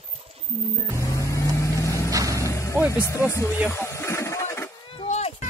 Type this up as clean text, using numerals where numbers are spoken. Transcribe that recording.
Да. Ой, без троса уехал.